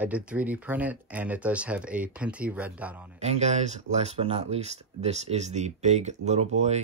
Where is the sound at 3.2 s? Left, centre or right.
Right.